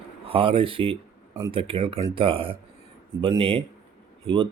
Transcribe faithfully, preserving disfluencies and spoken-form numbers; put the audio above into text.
ಹಾರೈಸಿ ಅಂತ ಕೇಳ್ಕೊಳ್ತಾ ಬನ್ನಿ. ಇವತ್ತು.